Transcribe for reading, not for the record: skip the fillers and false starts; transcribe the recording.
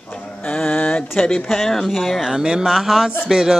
Teddy Parham here. I'm in my hospital.